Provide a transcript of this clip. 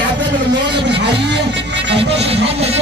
عبد اللي منورنا بنحييه. الباشا محمد.